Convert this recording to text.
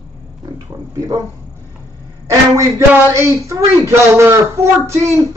Antoine Bibeau. And we've got a three-color 14.